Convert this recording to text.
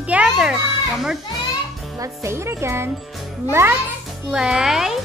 Together. One more. Let's say it again. Let's play.